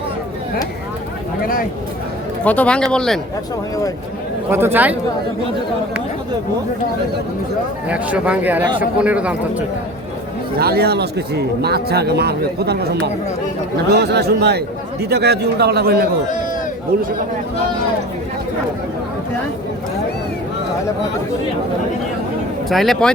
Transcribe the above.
কত ভাঙে বললেন? কত চাই? 100 ভাঙে আর 115 দাম চাচ্ছে। ঝালিয়া লস করছি, মাছ ছাড় মারবে কোথাও সম্ভব না। মশলা শুন ভাই, দ্বিতীয় কাজ তুই উল্টা পাল্টা করি না গো। বলু। চাইলে।